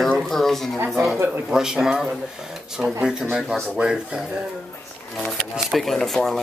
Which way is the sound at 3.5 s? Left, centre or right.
Centre.